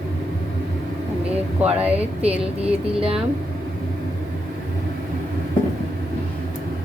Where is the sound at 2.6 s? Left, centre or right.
Right.